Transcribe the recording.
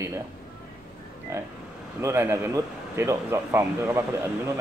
Nữa. Đấy. Nút này là cái nút chế độ dọn phòng cho các bác có thể ấn cái nút.